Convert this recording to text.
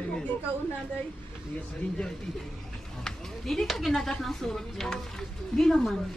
Ikaw una, day. Yes, ginger tea. Hindi ka ginagat ng surot dyan. Di naman.